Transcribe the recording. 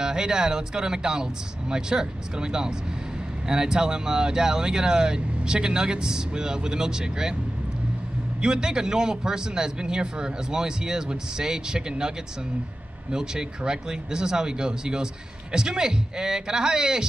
Hey, Dad, let's go to McDonald's. I'm like, sure, let's go to McDonald's. And I tell him, Dad, let me get a chicken nuggets with a milkshake, right? You would think a normal person that's been here for as long as he is would say chicken nuggets and milkshake correctly. This is how he goes. He goes, excuse me, can I have a